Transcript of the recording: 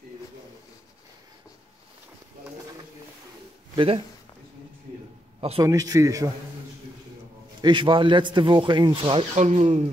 Bitte? Ach so, nicht viel. Ich war letzte Woche in Freiburg.